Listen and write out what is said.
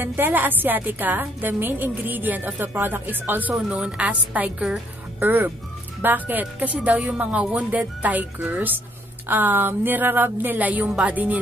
Centella asiatica, the main ingredient of the product, is also known as tiger herb. Bakit? Kasi daw yung mga wounded tigers, nirarub nila yung body nila.